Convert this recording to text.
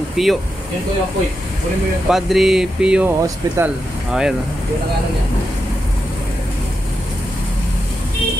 Pio. Yan ko yung apoy. Kunin mo yun. Padre Pio Hospital. Ayan. Yung nagano niya.